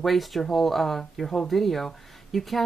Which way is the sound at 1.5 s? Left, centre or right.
Centre.